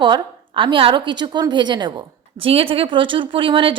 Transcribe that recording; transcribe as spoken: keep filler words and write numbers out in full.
পর আমি আরও কিছুক্ষণ ভেজে নেব। ঝিঙে থেকে প্রচুর পরিমাণে।